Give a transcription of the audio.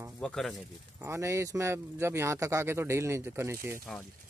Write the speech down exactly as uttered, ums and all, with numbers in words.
वह करेंगे जी। हाँ नहीं, इसमें जब यहाँ तक आके तो ढील नहीं करनी चाहिए। हाँ जी।